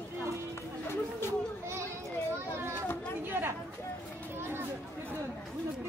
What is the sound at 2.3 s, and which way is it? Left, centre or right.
A child's voice, right.